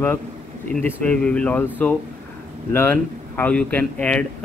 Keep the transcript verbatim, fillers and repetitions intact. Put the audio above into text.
Work. In this way we will also learn how you can add.